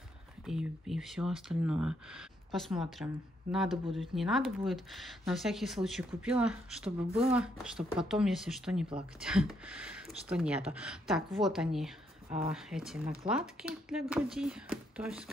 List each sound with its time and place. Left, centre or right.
0.5 s speech: centre
7.1 s speech: centre
7.6 s speech: centre